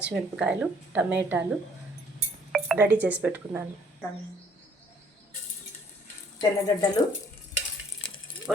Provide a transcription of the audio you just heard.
పచ్చిమిరపకాయలు, టమేటాలు రెడీ చేసి పెట్టుకున్నాను. తెల్లగడ్డలు.